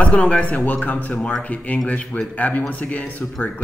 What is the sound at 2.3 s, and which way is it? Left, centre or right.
Speech, left.